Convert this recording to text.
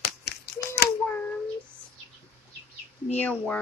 Mealworms.